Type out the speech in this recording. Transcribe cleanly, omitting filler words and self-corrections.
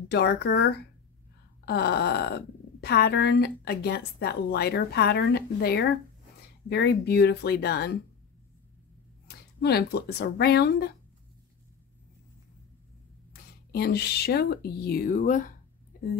Darker pattern against that lighter pattern there. Very beautifully done. I'm going to flip this around and show you.